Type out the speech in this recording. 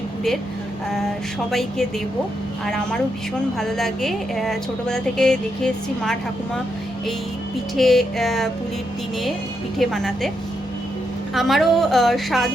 গুড়ের সবাইকে দেব। আর আমারও ভীষণ ভালো লাগে, ছোটোবেলা থেকে দেখে এসেছি মা ঠাকুমা এই পিঠে পুলির দিনে পিঠে বানাতে। আমারও স্বাদ।